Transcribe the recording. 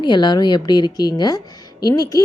எல்லாரும் எப்படி இருக்கீங்க? இன்றைக்கி